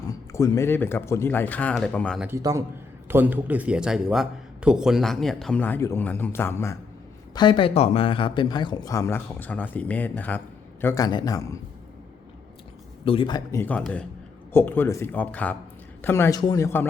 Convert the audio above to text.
คุณไม่ได้เป็นกับคนที่ไร้ค่าอะไรประมาณนั้นที่ต้องทนทุกข์หรือเสียใจหรือว่าถูกคนรักเนี่ยทำร้ายอยู่ตรงนั้นซ้ำๆอ่ะ ไพ่ไปต่อมาครับเป็นไพ่ของความรักของชาวราศีเมษนะครับแล้วก็การแนะนำ ดูที่ไพ่นี้ก่อนเลย6ถ้วยหรือ Six of Cups ทำนายช่วงนี้ความ